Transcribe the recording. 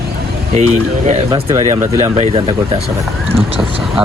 এই বাঁচতে পারি আমরা, তাহলে আমরা এই দানটা করতে আসা পারি। আচ্ছা আচ্ছা।